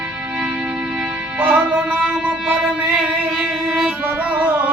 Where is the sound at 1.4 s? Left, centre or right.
Centre.